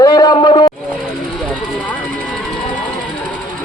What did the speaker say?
जयराम मधून.